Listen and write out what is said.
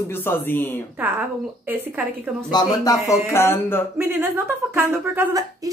Subiu sozinho. Tá, vamos. Esse cara aqui que eu não sei quem Vamos tá é. Focando. Meninas, não tá focando por causa da... Ixi.